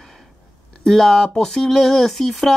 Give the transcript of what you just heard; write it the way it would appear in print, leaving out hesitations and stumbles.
La posible cifra